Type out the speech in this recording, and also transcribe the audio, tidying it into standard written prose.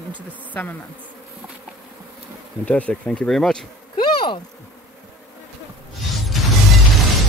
Into the summer months. Fantastic. Thank you very much. Cool.